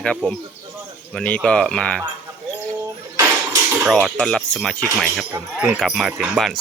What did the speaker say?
ครับผม วันนี้ก็มา รอต้อนรับสมาชิกใหม่ครับผมเพิ่งกลับมาถึงบ้าน